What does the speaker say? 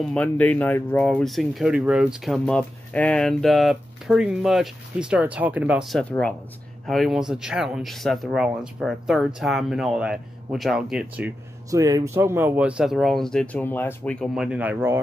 Monday Night Raw, we seen Cody Rhodes come up, and pretty much he started talking about Seth Rollins, how he wants to challenge Seth Rollins for a third time and all that, which I'll get to. So yeah, he was talking about what Seth Rollins did to him last week on Monday Night Raw.